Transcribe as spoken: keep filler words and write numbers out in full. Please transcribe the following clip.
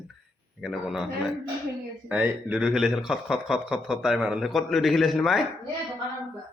সেইকাৰণে বনোৱা হোৱা নাই। এই লুডু খেলিছিল, খট খট খট খট খট টাইম আৰু। ক'ত লুডু খেলি আছিল মাই?